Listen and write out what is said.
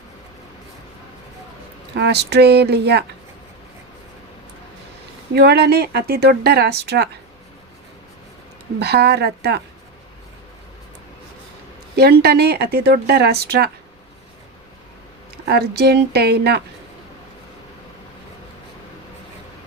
Australia. ಏಳನೇ ಅತಿದೊಡ್ಡ ರಾಷ್ಟ್ರ ಭಾರತ. ಎಂಟನೇ ಅತಿದೊಡ್ಡ ರಾಷ್ಟ್ರ ಅರ್ಜೆಂಟೈನಾ.